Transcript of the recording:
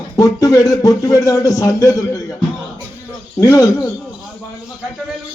బొట్టు పెడితే అంటే సందే దొరకదు, ఇక నిలవదు.